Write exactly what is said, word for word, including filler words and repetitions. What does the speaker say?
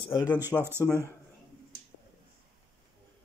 Das Elternschlafzimmer.